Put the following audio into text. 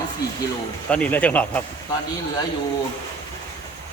4 กิโล ตอนนี้เหลือจังหรอบครับ ตอนนี้เหลืออยู่